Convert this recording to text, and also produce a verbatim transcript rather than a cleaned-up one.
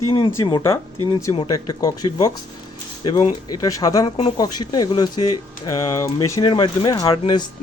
তিন ইঞ্চি মোটা, তিন ইঞ্চি মোটা একটা cork sheet box. এবং এটা সাধারণ কোনো ককশিট না, এগুলো হচ্ছে মেশিনের মাধ্যমে হার্ডনেস।